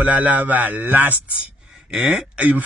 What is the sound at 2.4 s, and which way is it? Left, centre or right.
Speech, right.